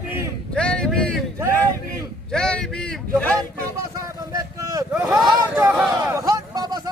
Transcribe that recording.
Jai Bhim, Jai Bhim, Jai Bhim. Johar Babasaheb Ambedkar, Johar Johar, Johar Babasaheb.